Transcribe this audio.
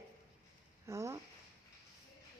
Đó.